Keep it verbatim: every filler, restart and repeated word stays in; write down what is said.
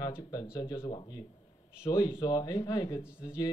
它就本身就是网页，所以说，哎，它有个直接。